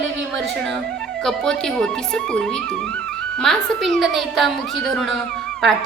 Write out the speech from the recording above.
विमर्शन कपोती होतीस पूर्वी तू. मांसपिंड नेता मुखी धरुण.